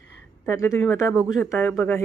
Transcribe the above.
त्यातले तुम्ही आता बघू शकता, बघा.